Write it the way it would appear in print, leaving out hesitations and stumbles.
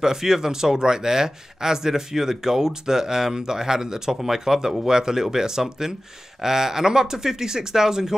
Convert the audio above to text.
But a few of them sold right there, as did a few of the golds that I had at the top of my club that were worth a little bit of something. And I'm up to 56,000